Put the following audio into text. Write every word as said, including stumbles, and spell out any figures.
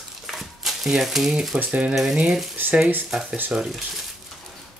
Y aquí pues deben de venir seis accesorios.